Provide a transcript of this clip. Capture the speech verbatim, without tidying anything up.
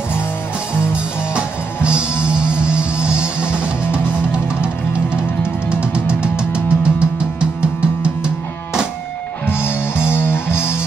(no speech)